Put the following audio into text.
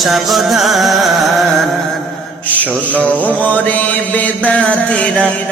সাবধান, শোনো মোরে বেদাতীরা।